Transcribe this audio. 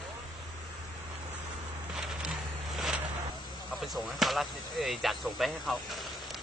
เอาไปส่งให้เขาละ เอ้ย จัดส่งไปให้เขา